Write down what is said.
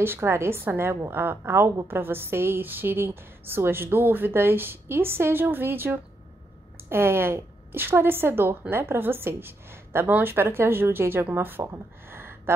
Esclareça, né, algo para vocês, tirem suas dúvidas e seja um vídeo esclarecedor, né, para vocês, tá bom? Espero que ajude aí de alguma forma. Tá?